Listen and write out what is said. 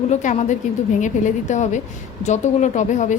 গুলোকে আমাদের কিন্তু ভেঙে ফেলে দিতে হবে। যতগুলো টবে হবে।